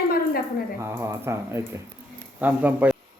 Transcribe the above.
मारून दाखवणार आहे. हा, थांब एक, थांब थांब.